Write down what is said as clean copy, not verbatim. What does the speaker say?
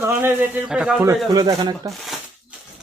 ধরনের রেটের উপরে গাউন একটা খুলে পেয়ে যাবেন। খুলে দেখান একটা।